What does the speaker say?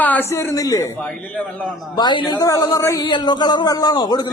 കാശ് തരുന്നില്ലേ? വയലിലത്തെ വെള്ളം എന്ന് പറഞ്ഞാൽ ഈ യെല്ലോ കളർ വെള്ളമാണോ കൊടുക്കുന്നത്?